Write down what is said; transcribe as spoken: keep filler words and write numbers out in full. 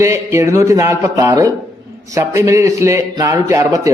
എഴുന്നൂറ്റി നാൽപ്പത്തി ആറ്, സപ്ലിമെന്ററി ലിസ്റ്റിലെ നാനൂറ്റി അറുപത്തി.